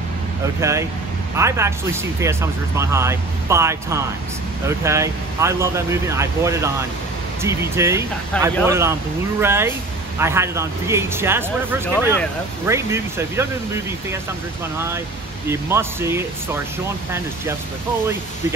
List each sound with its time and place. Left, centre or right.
0.6 s speech: centre
8.3 s speech: centre
8.6 s speech: centre
15.4 s speech: centre